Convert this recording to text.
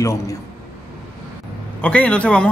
Ohmios. Ok, entonces vamos